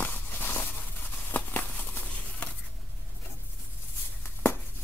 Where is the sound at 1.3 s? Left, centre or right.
Left.